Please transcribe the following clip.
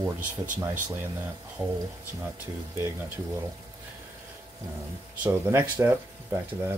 Just fits nicely in that hole. It's not too big, not too little. So the next step, back to that.